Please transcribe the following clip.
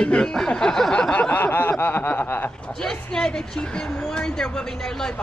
Just know that you've been warned there will be no low.